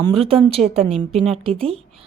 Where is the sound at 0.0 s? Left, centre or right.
Right.